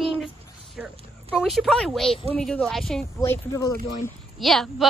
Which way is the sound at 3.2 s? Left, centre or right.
Centre.